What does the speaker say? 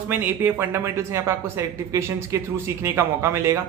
API fundamentals यहाँ पे आपको सर्टिफिकेशंस के थ्रू सीखने का मौका मिलेगा।